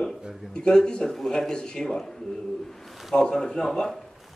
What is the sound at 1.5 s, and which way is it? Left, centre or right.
Speech, centre.